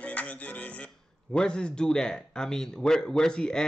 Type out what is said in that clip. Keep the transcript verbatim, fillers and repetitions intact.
Where's this dude at? I mean, where where's he at?